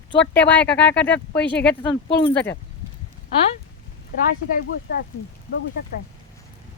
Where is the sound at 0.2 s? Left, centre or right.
Centre.